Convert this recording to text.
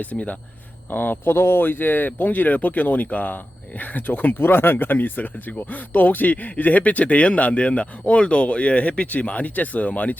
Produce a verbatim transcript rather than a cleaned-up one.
있습니다. 어, 포도 이제 봉지를 벗겨 놓으니까 조금 불안한 감이 있어 가지고 또 혹시 이제 햇빛에 데였나 안 데였나. 오늘도 예, 햇빛이 많이 쬐어요. 많이.